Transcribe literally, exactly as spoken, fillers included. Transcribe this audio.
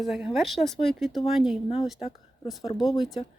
Завершила своє квітування, і вона ось так розфарбовується.